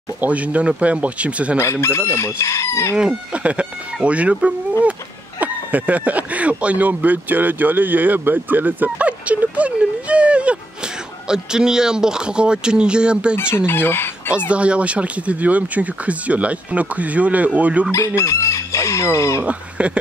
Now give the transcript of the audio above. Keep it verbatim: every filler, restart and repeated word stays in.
Ağzından öpeyim bak, kimse seni elimden alamaz. Ağzını öpeyim. Aynen ben çele çele ye ben çele sen. Açını burnunu ye. Açını yiyen bak kaka, açını yiyen ben senin ya. Az daha yavaş hareket ediyorum çünkü kızıyorlar. Bana kızıyorlar oğlum benim. Aynen.